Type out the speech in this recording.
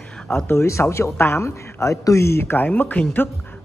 tới 6,8 triệu, tùy cái mức hình thức.